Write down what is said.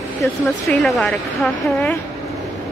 Christmas tree लगा रखा है।